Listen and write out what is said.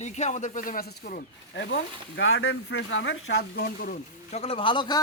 লিখে আমাদের পেজে মেসেজ করুন এবং গার্ডেন ফ্রেশ আমের স্বাদ গ্রহণ করুন। সকলে ভালো খান।